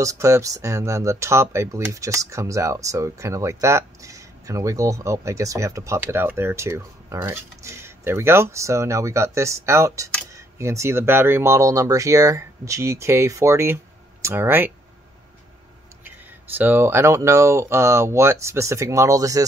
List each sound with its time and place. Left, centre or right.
0.0 s speech: centre
16.5 s speech: centre